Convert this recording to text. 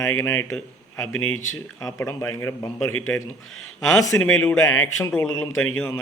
നായകനായിട്ട് അഭിനയിച്ച് ആ പടം ഭയങ്കര ബമ്പർ ഹിറ്റായിരുന്നു. ആ സിനിമയിലൂടെ ആക്ഷൻ റോളുകളും തനിക്ക് നന്നായി.